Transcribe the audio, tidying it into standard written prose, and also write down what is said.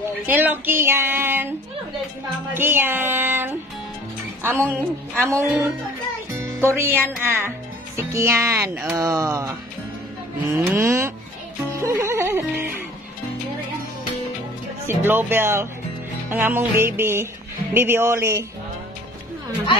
Hello, Kian. Kian. Among Korean ah. Si Kian. Oh. Si Global. Ang among baby. Baby Oli.